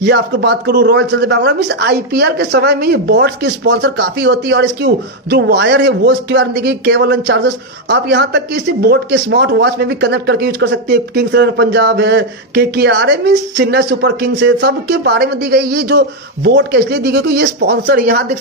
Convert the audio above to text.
ये आपको बात करूँ royal challenger Bangalore, means IPL के समय में ये बोट्स की स्पॉन्सर काफी होती है और इसकी जो वायर है वो इसके बारे में देखिए, cable and chargers. आप यहाँ तक कि इसे बोट के स्मार्ट वॉच में भी कनेक्ट करके यूज कर सकते हैं। किंग्स इलेवन पंजाब है, KKR है, मीन्स चेन्नई सुपर किंग्स है, सबके बारे में दी गई। ये जो बोट के इसलिए दी गई कि ये स्पॉन्सर यहाँ देख।